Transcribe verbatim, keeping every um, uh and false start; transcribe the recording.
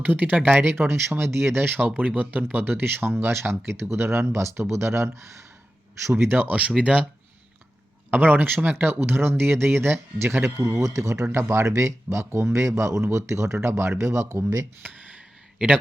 পদ্ধতিটা ডাইরেক্ট অনেক সময় দিয়ে দেয়। স্বপরিবর্তন পদ্ধতির সংজ্ঞা, সাংকেতিক উদাহরণ, বাস্তব উদাহরণ, সুবিধা অসুবিধা। আবার অনেক সময় একটা উদাহরণ দিয়ে দিয়ে দেয় যেখানে পূর্ববর্তী ঘটনাটা বাড়বে বা কমবে বা অনুবর্তী ঘটনাটা বাড়বে বা কমবে। এটা।